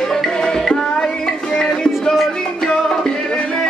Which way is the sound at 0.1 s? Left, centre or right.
Centre.